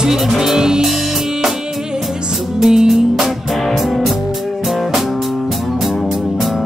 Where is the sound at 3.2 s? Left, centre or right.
Centre.